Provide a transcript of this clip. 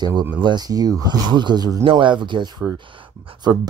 Molest you, because there's no advocates for.